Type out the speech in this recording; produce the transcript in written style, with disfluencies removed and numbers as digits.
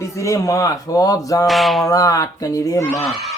রে মা, সব জানা মানা আটকানি রে মা।